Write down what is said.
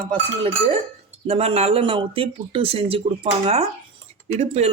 பசங்களுக்கு இந்த மாதிரி நல்லெண்ணெய் ஊற்றி புட்டு செஞ்சு கொடுப்பாங்க. இடுப்பு.